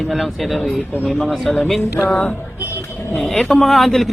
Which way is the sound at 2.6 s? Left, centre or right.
Left.